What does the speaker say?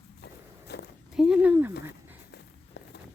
Ganyan lang naman.